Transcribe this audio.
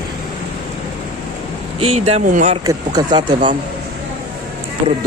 І йдемо в маркет показати вам продукти.